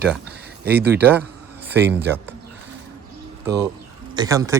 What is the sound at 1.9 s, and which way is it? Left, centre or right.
Speech, centre.